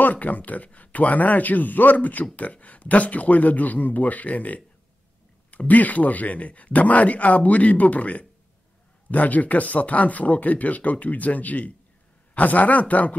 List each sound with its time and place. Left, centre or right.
0.0 s a man's voice: left
5.7 s speech: left